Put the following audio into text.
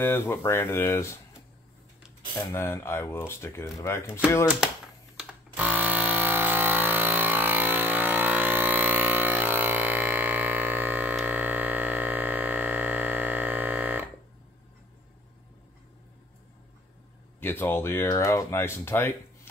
Is what brand it is, and then I will stick it in the vacuum sealer. Gets all the air out nice and tight.